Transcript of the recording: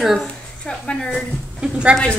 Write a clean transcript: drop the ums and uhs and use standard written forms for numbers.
Trap my nerd. Trapped.